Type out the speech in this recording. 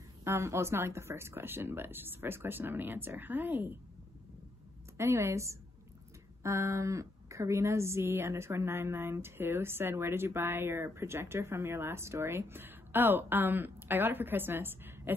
Well, it's not like the first question, but it's just the first question I'm gonna answer. Hi. Anyways, Karina Z underscore 992 said, where did you buy your projector from your last story? Oh, I got it for Christmas.